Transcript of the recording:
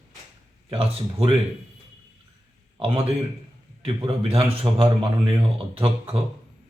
আজ ভোরে আমাদের ত্রিপুরা বিধানসভার মাননীয় অধ্যক্ষ।